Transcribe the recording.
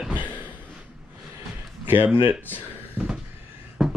Cabinets.